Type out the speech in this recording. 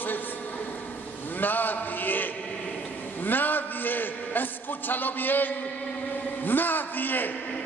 Nadie, nadie, escúchalo bien, nadie.